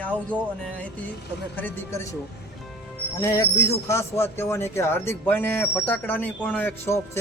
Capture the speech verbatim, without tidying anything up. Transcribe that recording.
આવજો અને અહીંથી તમે ખરીદી કરશો. અને એક બીજું ખાસ વાત કહેવાની કે હાર્દિકભાઈને ફટાકડાની પણ એક શોપ છે.